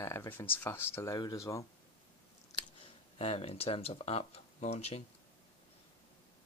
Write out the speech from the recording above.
Everything's fast to load as well. In terms of app launching.